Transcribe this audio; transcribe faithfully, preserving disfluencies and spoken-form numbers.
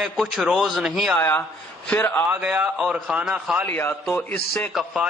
कुछ रोज नहीं आया, फिर आ गया और खाना खा लिया, तो इससे कफ़ारे।